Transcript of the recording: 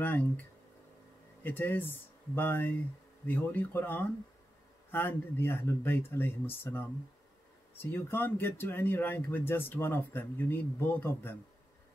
Rank, it is by the Holy Quran and the Ahlul Bayt alayhimus salam. So you can't get to any rank with just one of them. You need both of them.